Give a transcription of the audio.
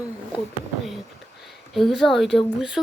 여기서 이제 물속.